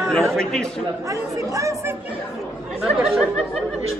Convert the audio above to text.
É um feitiço. Ai, um feitiço. Ai, um feitiço.